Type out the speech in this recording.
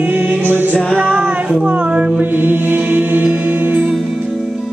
Would die for me.